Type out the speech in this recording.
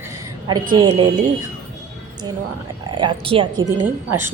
ಅಡಿಕೆ ಎಲೆಯಲ್ಲಿ ಏನು ಅಕ್ಕಿ ಹಾಕಿದ್ದೀನಿ. ಅರ್ಶಿನ.